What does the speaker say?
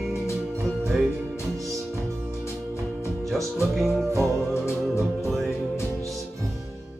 The pace, just looking for a place.